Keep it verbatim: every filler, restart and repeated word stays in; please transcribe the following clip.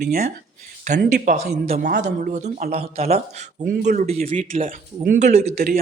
கண்டிப்பாக இந்த மாதம் முழுவதும் அல்லாஹு தாலா உங்களுடைய வீட்டில் உங்களுக்கு தெரியாம.